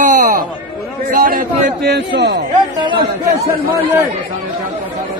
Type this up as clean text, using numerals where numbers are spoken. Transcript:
350। Special माल है।